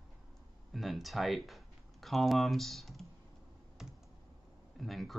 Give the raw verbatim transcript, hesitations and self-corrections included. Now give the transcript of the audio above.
and then type columns, and then